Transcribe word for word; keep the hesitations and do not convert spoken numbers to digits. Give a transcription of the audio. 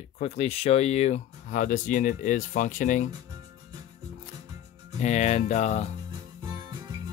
Quickly show you how this unit is functioning, and uh,